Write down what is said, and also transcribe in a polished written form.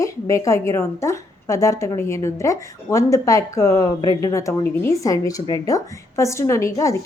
ಬೇಕಾಗಿರೋವಂಥ ಪದಾರ್ಥಗಳು ಏನು ಅಂದರೆ, ಒಂದು ಪ್ಯಾಕ್ ಬ್ರೆಡ್ಡನ್ನು ತೊಗೊಂಡಿದ್ದೀನಿ, sandwich bread. First ನಾನೀಗ ಅದಕ್ಕೆ.